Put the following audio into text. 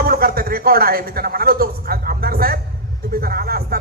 कबूल करतात, रेकॉर्ड आहे. मी त्यांना म्हणालो होतो, आमदार साहेब, तुम्ही जर आला असता.